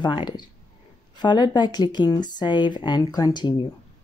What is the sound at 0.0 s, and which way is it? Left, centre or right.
Speech, centre.